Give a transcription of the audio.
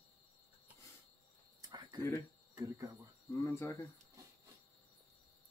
Ay, qué rica agua. Un mensaje.